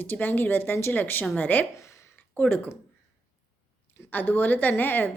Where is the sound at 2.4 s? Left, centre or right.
Left.